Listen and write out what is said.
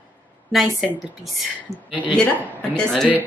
Nice centerpiece. ये रहा। अरे।